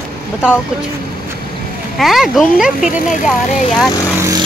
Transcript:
बताओ कुछ। हैं, घूमने फिरने जा रहे हैं यार।